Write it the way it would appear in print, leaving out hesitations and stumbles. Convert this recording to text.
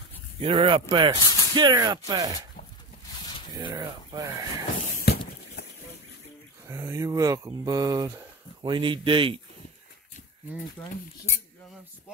Get her up there. Get her up there. Get her up there. Oh, you're welcome, bud. We need to eat. Thank you. Got enough.